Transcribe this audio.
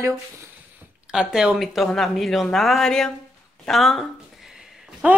Até eu me tornar milionária, tá?